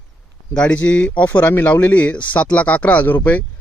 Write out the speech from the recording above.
गाडीची ऑफर आम्ही लावलेली आहे 7,11,000 रुपये.